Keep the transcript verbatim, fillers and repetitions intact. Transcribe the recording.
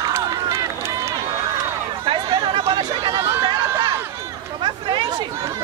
Tá esperando a bola chegar na mão dela, tá? Toma a frente.